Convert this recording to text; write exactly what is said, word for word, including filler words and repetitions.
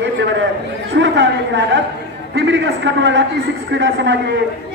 මෙවර ශූරතාවය දිනාගත් තිමිරිගස් කටුව ලකි සික්ස් ක්‍රීඩා සමාජයේ.